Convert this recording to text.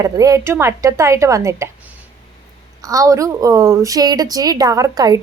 വരുന്നത്. ഏറ്റവും അറ്റത്തായിട്ട് വന്നിട്ട് ആ ഒരു ഷെയ്ഡ് ഇച്ചിരി ഡാർക്കായിട്ട്.